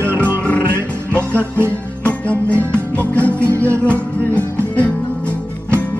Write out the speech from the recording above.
Re, mocca te, mocca me, mocca figlia re.